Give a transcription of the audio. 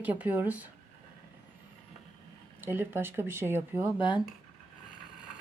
Yapıyoruz. Elif başka bir şey yapıyor. Ben.